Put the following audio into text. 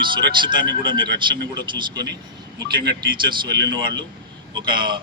సురక్షితాన్ని కూడా, మీ రక్షణని కూడా చూసుకొని, ముఖ్యంగా టీచర్స్ వెళ్ళిన వాళ్ళు ఒక